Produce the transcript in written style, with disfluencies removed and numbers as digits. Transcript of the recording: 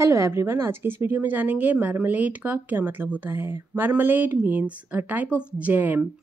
Hello everyone, आज की इस वीडियो में जानेंगे मार्मलेड का क्या मतलब होता है। Marmalade means a type of jam.